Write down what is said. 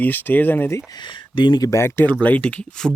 ఈ స్టేజ్ అనేది దీనికి బ్యాక్టీరియల్ బ్లైట్కి ఫుడ్.